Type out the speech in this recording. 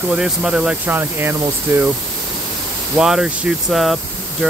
Cool, there's some other electronic animals too. Water shoots up.